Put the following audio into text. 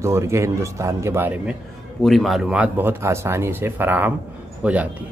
दौर के हिंदुस्तान के बारे में पूरी मालूमात बहुत आसानी से फ़राहम हो जाती है।